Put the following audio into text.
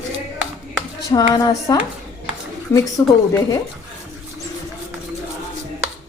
छान असा मिक्स होऊ दे हे.